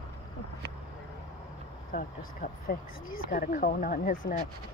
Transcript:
Dog just got fixed. He's got a cone on his neck.